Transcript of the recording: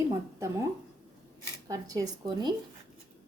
మొత్తము కట్ చేసుకొని.